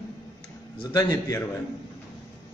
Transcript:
Задание первое.